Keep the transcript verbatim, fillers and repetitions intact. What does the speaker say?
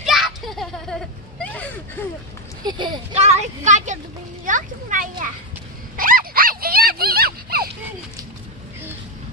Coi, coi chừng rớt xuống đây à.